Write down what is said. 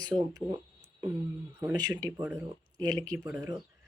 ಸೋಂಪು, ಒಣಶುಂಠಿ ಪೌಡರು, ಏಲಕ್ಕಿ ಪೌಡರು.